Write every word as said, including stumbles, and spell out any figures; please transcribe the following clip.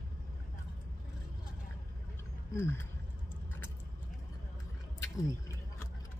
Mm. Mm.